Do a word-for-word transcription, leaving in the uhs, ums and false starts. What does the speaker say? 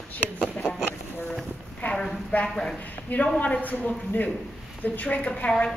Chintz fabric or a patterned background. You don't want it to look new. The trick apparently